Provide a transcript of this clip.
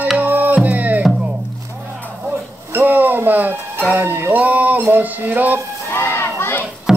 よ猫とまったにおもしろ。